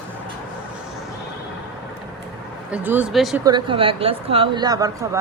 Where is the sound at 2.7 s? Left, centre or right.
Centre.